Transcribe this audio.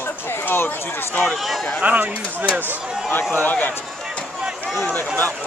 Oh, but you just started. Okay, I don't use this. I got you. You need to make a mouthful.